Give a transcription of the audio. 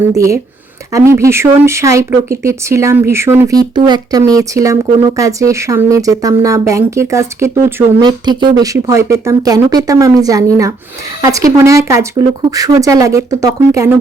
দিয়ে। আমি ভীষণ শাই প্রকৃতির ছিলাম, ভীষণ ভীতু একটা মেয়ে ছিলাম, কোনো কাজের সামনে যেতাম না। ব্যাংকের কাজকে তো জমের থেকেও বেশি ভয় পেতাম, কেন পেতাম আমি জানি না। আজকে মনে হয় কাজগুলো খুব সোজা লাগে, তো তখন কেন